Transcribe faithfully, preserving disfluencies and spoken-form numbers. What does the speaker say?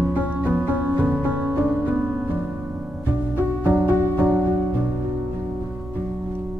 (no speech)